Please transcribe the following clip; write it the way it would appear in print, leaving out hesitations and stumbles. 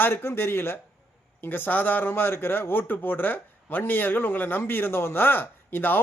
யாருக்கும் தெரியல. இங்க சாதாரணமா இருக்கிற ஓட்டு போடுற வன்னியர்கள் உங்களை நம்பி இருந்தவன் தான் இந்த.